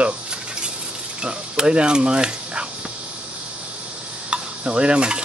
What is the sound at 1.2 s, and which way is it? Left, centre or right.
Speech, centre.